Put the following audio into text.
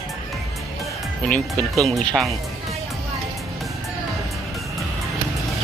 ตรงนี้เป็นเครื่องมือช่าง